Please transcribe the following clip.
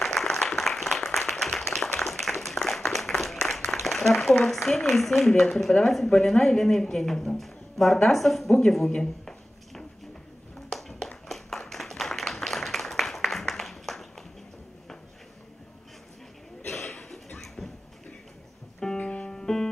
Рабкова Ксения, 7 лет, преподаватель Балина Елена Евгеньевна. Мордасов, буги-вуги.